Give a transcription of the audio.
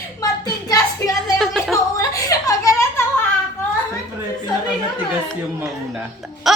Matigas kasi yung inuuna. Ang natawa ako. Siyempre, pinakamatigas yung mauna.